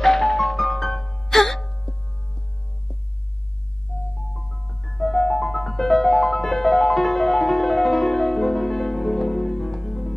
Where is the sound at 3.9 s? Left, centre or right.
Left.